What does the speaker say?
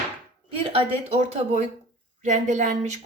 Bir adet orta boy rendelenmiş.